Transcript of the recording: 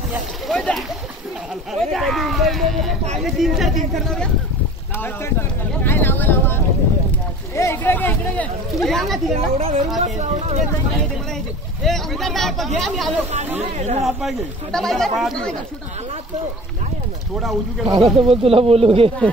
आला तर बोल, तुला बोलू घे.